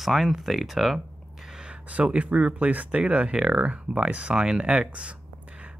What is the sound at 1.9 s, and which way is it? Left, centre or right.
Speech, right.